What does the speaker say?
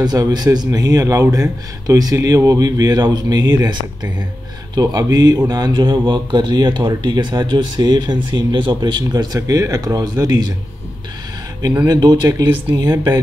Services नहीं allowed हैं, तो इसीलिए वो भी वेयर हाउस में ही रह सकते हैं। तो अभी उड़ान जो है वर्क कर रही है अथॉरिटी के साथ, जो safe and seamless operation कर सके across the reason. इन्होंने दो चेकलिस्ट दी हैं। पहली।